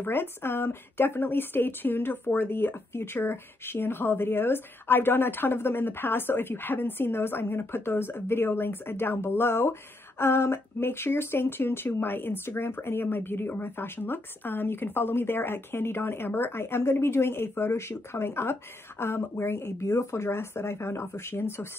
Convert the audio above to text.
Favorites. Definitely stay tuned for the future Shein haul videos. I've done a ton of them in the past, so if you haven't seen those, I'm going to put those video links down below. Make sure you're staying tuned to my Instagram for any of my beauty or my fashion looks. You can follow me there at Candy Dawn Amber. I am going to be doing a photo shoot coming up, wearing a beautiful dress that I found off of Shein, so